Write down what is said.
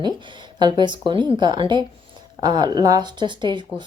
కలిపేసుకొని ఇంకా అంటే లాస్ట్ స్టేజ్కి.